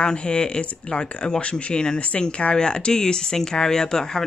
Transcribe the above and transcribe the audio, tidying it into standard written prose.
Down here is like a washing machine and a sink area. I do use the sink area, but I haven't